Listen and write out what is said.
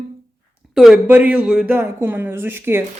Тою барілою, да, яку мене жучки.